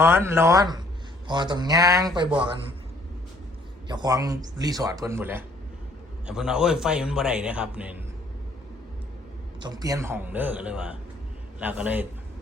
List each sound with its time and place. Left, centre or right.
0.0 s a man's voice: centre
3.8 s a man's voice: centre
9.6 s a man's voice: centre